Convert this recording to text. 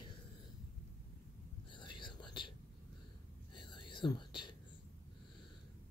I love you so much. I love you so much.